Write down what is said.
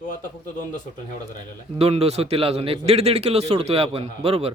तो आता फक्त दोनदा सुटून एवढाच राहिलेला आहे. दोन डोस होतील अजून. एक 1.5-1.5 किलो सोडतोय आपण, बरोबर.